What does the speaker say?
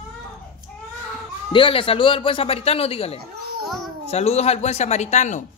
Dígale, saludos al buen samaritano, dígale. Saludos al buen samaritano.